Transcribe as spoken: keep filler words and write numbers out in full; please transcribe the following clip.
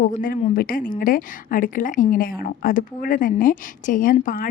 പോകുന്നതിന് മുമ്പിട്ട് നിങ്ങളുടെ അടുക്കള എങ്ങനെയാണോ അതുപോലെ തന്നെ ചെയ്യാൻ പാടില്ല.